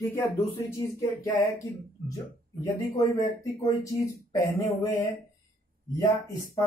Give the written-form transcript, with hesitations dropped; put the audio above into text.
ठीक है। दूसरी चीज क्या है कि यदि कोई व्यक्ति कोई चीज पहने हुए है या